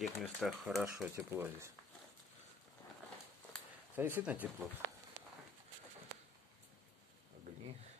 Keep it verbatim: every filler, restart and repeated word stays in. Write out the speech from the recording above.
Местах хорошо, тепло здесь. Да, действительно тепло. Огни.